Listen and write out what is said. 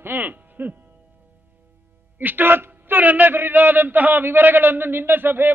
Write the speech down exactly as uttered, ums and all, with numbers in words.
ಹ್ಮ್. ಇಷ್ಟೊತ್ತು ನನ್ನ ಕುರಿತಾದಂತಹ ವಿವರಗಳನ್ನು ನಿನ್ನ ಸಭೆ.